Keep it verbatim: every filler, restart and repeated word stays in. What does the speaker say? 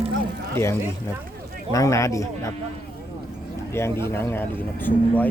แดงดีนะครับหนังหนาดีนะครับ แดงดีหนังหนาดีนะครับสูงร้อย